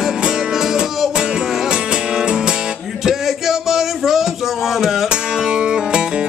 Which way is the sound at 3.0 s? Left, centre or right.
Centre.